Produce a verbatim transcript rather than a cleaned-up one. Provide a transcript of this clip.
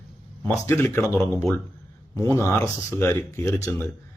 മസ്ജിദിൽ കിടന്നുറങ്ങുമ്പോൾ മൂന്ന് R S എസുകാർ കയറി ചെന്ന്.